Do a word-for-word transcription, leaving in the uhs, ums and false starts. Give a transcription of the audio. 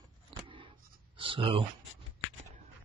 So.